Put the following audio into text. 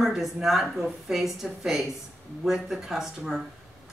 Does not go face to face with the customer.